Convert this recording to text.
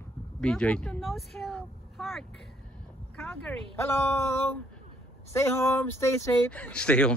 BJ. Welcome to Nose Hill Park, Calgary. Hello! Stay home, stay safe. Stay home.